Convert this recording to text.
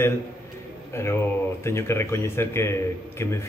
Pero teño que recoñecer que me.